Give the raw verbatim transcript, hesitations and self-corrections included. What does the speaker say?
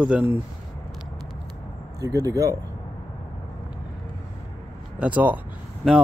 Then you're good to go. That's all. Now,